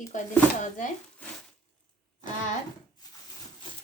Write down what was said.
কয়দিন খাওয়া যায়। আর।